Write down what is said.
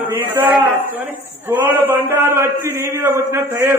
బిడ్డ గోడ బండారు వచ్చి నీ మీద వచ్చిన.